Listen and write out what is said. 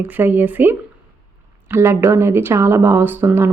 Mix అయ్యేసి laddu అనేది చాలా బాగా వస్తుంది.